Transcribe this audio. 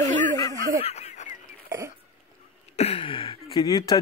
Can you touch?